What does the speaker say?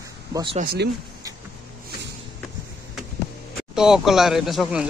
बस पास लिउँ। टक्क लाएर हेर्न सक्नुहुन्छ।